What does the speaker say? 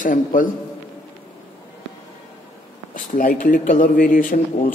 Sample, slightly color variation.